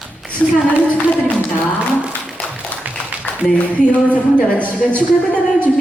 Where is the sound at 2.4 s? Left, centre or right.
Centre.